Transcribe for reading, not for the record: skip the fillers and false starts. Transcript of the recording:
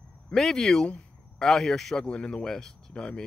Many of you are out here struggling in the West, you know what I mean?